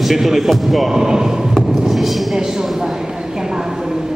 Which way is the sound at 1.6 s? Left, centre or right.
Centre.